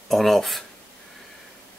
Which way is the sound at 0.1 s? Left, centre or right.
Centre.